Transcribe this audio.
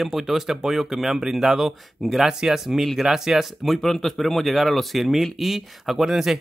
Y todo este apoyo que me han brindado. Gracias, mil gracias. Muy pronto esperemos llegar a los 100,000 y acuérdense.